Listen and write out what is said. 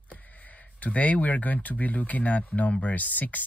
Today we are going to be looking at number 6.